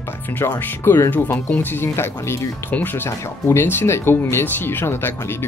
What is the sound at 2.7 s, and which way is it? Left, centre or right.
Speech, left.